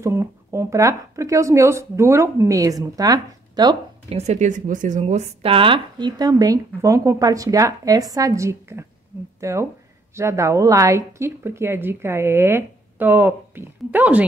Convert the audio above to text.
Costumo comprar, porque os meus duram mesmo, tá? Então, tenho certeza que vocês vão gostar e também vão compartilhar essa dica. Então, já dá o like, porque a dica é top. Então, gente,